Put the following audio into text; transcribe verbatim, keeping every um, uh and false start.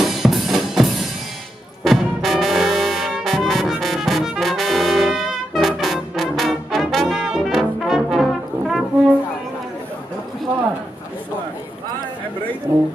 En breder.